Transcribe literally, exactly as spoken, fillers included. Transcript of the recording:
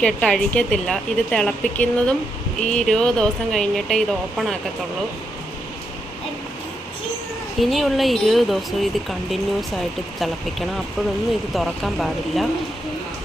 കെട്ടഴിക്കത്തില്ല. ഇത് തിളപ്പിക്കുന്നതും ഈ ഇരുപത് ദിവസം കഴിഞ്ഞിട്ടേ ഇത് ഓപ്പൺ ആക്കത്തുള്ളൂ. ഇനിയുള്ള ഇരുപത് ദിവസവും ഇത് കണ്ടിന്യൂസ് ആയിട്ട് തിളപ്പിക്കണം. അപ്പോഴൊന്നും ഇത് തുറക്കാൻ പാടില്ല.